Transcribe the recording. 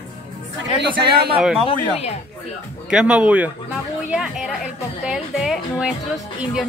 Esto se llama mabuya. Sí. ¿Qué es mabuya? Mabuya era el cóctel de nuestros indios.